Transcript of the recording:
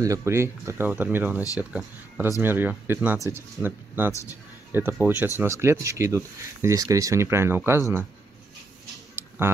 Для курей такая вот армированная сетка. Размер ее 15 на 15. Это получается у нас клеточки идут. Здесь, скорее всего, неправильно указано. А